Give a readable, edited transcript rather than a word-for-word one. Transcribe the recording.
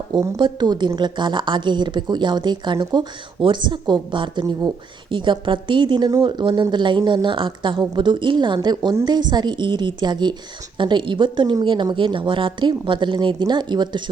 9 ದಿನಗಳ ಕಾಲ ಹಾಗೇ ಇರಬೇಕು. ಯಾವುದೇ ಕಾರಣಕ್ಕೂ ಒರ್ಸಕ್ಕೆ ಹೋಗಬಾರ್ದು ನೀವು. ಈಗ ಪ್ರತಿದಿನವೂ ಒಂದೊಂದು ಲೈನನ್ನು ಹಾಕ್ತಾ ಹೋಗ್ಬೋದು, ಇಲ್ಲ ಅಂದರೆ ಒಂದೇ ಸಾರಿ ಈ ರೀತಿಯಾಗಿ, ಅಂದರೆ ಇವತ್ತು ನಿಮಗೆ ನಮಗೆ ನವರಾತ್ರಿ ಮೊದಲನೇ ದಿನ ಇವತ್ತು.